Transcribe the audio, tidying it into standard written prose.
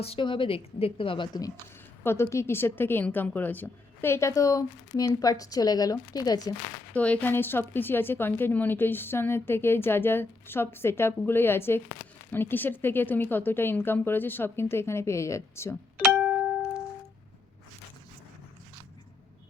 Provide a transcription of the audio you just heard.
স্পষ্টভাবে দেখতে পাবা তুমি কত কী কিসের থেকে ইনকাম করেছো। তো এটা তো মেন পার্ট চলে গেল, ঠিক আছে। তো এখানে সব কিছু আছে, কন্টেন্ট মনিটাইজেশনের থেকে যা যা সব সেট আপগুলোই আছে, মানে কিসের থেকে তুমি কতটা ইনকাম করেছো সব কিন্তু এখানে পেয়ে যাচ্ছ।